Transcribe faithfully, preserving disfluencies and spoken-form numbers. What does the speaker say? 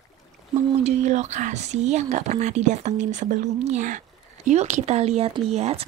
Mengunjungi lokasi yang gak pernah didatengin sebelumnya. Yuk kita lihat-lihat.